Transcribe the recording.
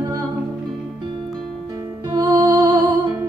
Oh.